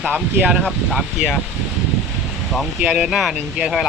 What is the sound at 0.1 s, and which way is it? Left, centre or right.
Speech, right.